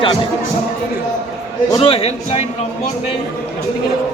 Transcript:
যাবে। কোনো helpline number নেই।